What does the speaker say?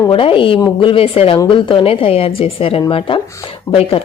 కూడా ఈ ముగ్గులు వేసే రంగులతోనే తయారు చేశారనమాట. బై.